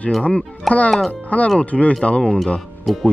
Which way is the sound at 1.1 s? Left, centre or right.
Left.